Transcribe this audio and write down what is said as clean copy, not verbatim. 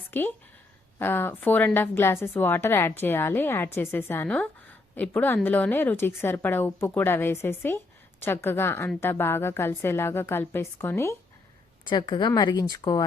4.5 glasses water add చేయాలి. Add చేసేసాను. ఇప్పుడు అందులోనే రుచికి సరిపడా ఉప్పు కూడా వేసేసి చక్కగా అంతా బాగా కలిసేలాగా కలిపేసుకొని చక్కగా మరిగించుకోవాలి.